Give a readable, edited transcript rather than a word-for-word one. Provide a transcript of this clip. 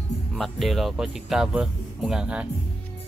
Mặt đều là có chữ cover 1200.